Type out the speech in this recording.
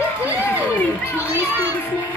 Thank you for your purchase.